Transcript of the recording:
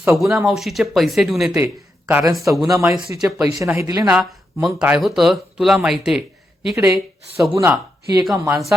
सगुना मावशीचे पैसे देऊन येते, कारण सगुना मावशीचे पैसे नाही दिले ना मग काय होतं तुला माहितीये. इकडे सगुना ही एका माणसा.